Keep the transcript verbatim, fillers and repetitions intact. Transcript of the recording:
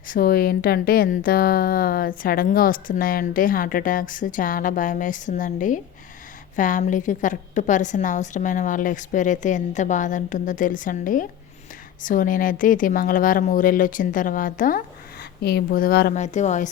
So ఏంటంటే ఎంత సడన్గా వస్తున్నాయంటే హార్ట్ అటాక్స్, చాలా భయం వేస్తుందండి. ఫ్యామిలీకి కరెక్ట్ పర్సన్ అవసరమైన వాళ్ళు ఎక్స్పైర్ అయితే ఎంత బాధ ఉంటుందో తెలుసండి. సో నేనైతే ఇది మంగళవారం ఊరెళ్ళి వచ్చిన తర్వాత ఈ బుధవారం అయితే వాయిస్.